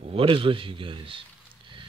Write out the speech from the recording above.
What is with you guys?